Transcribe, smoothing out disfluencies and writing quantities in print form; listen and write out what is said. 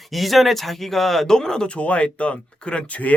이전에 자기가 너무나도 좋아했던 그런